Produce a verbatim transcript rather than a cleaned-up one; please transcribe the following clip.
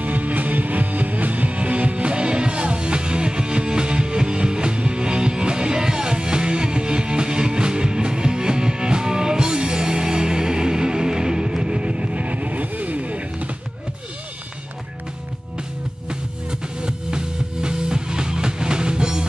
Yeah, yeah. Yeah, yeah. Oh, yeah.